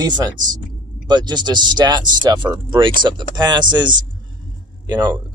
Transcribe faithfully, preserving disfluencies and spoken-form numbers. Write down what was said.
Defense, but just a stat stuffer, breaks up the passes, you know.